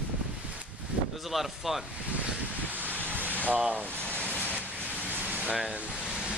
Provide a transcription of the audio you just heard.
It was a lot of fun. And